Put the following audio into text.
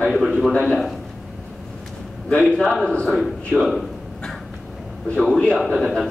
Guide പഠിച്ചുകൊണ്ടല്ല. Guides are necessary, sure. പക്ഷെ only after the.